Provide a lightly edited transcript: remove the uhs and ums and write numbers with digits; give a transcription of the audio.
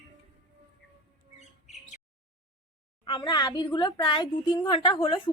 আমরা আবিরগুলো প্রায় 2-3 ঘন্টা হলো।